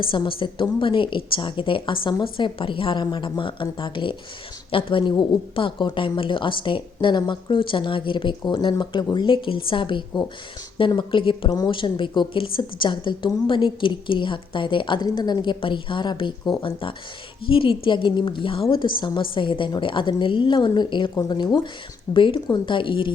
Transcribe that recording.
ಸಮಸ್ಯೆ ತುಂಬಾ ಹೆಚ್ಚಾಗಿದೆ, ಆ ಸಮಸ್ಯೆ ಪರಿಹಾರ ಮಾಡಮ್ಮ ಅಂತಾಗಲಿ, ಅಥವಾ ನೀವು ಉಪ್ಪು ಹಾಕೋ ಟೈಮಲ್ಲೂ ಅಷ್ಟೇ, ನನ್ನ ಮಕ್ಕಳು ಚೆನ್ನಾಗಿರಬೇಕು, ನನ್ನ ಮಕ್ಳಿಗೆ ಒಳ್ಳೆ ಕೆಲಸ ಬೇಕು, ನನ್ನ ಮಕ್ಕಳಿಗೆ ಪ್ರಮೋಷನ್ ಬೇಕು, ಕೆಲಸದ ಜಾಗದಲ್ಲಿ ತುಂಬಾ ಕಿರಿಕಿರಿ ಆಗ್ತಾಯಿದೆ, ಅದರಿಂದ ನನಗೆ ಪರಿಹಾರ ಬೇಕು ಅಂತ, ಈ ರೀತಿಯಾಗಿ ನಿಮ್ಗೆ ಯಾವುದು ಸಮಸ್ಯೆ ಇದೆ ನೋಡಿ ಅದನ್ನೆಲ್ಲವನ್ನು ಹೇಳ್ಕೊಂಡು ನೀವು ಬೇಡ್ಕೊತ ಈ ರೀತಿ.